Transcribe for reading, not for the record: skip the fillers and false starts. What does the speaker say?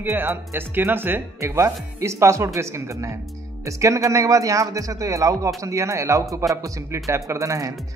के स्कैनर से एक बार इस पासवर्ड को स्कैन करना है। स्कैन करने के बाद यहाँ पर देख सकते हो अलाउ का ऑप्शन दिया ना, अलाउ के ऊपर आपको सिंपली टैप कर देना है।